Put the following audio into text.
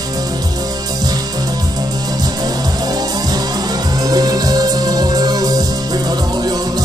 We can dance if we want to. We've got all your